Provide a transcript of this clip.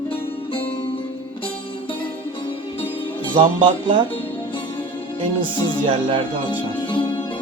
Zambaklar en ıssız yerlerde açar.